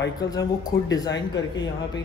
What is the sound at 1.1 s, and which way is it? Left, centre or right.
Speech, left.